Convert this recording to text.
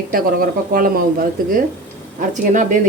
லைட்டாக குறை குறைப்பாக கோலமாவு பதத்துக்கு அரைச்சிங்கன்னா அப்படியே அந்த.